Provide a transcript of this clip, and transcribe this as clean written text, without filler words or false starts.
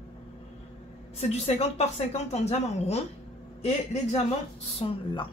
C'est du 50 par 50 en diamant rond. Et les diamants sont là.